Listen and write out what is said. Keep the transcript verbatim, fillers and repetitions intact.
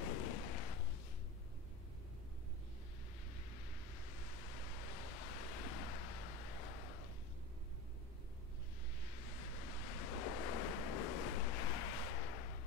(no speech)